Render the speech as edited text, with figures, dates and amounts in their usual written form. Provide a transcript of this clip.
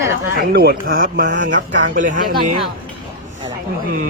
ทั้งหนวดครับมางับกลางไปเลยฮะอันนี้ อื้อหื